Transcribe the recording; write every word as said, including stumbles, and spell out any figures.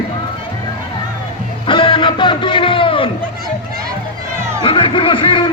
আলেন আপার দুই নয়ন মাদারীপুরবাসীর।